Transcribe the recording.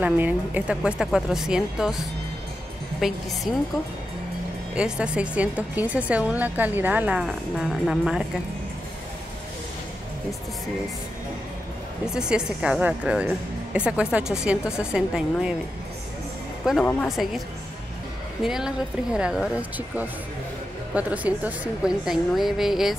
Miren, esta cuesta 425, esta 615 según la calidad, la marca. Este sí es secadora, creo yo. Esta cuesta 869. Bueno, vamos a seguir. Miren los refrigeradores, chicos. 459.